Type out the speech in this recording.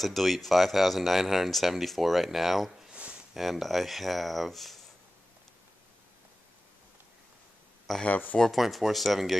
To delete 5,974 right now, and I have 4.47